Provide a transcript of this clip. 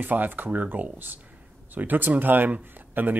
Five career goals. So he took some time and then he